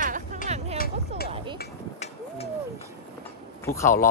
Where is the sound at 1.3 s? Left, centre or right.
Centre.